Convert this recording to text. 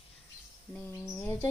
ને.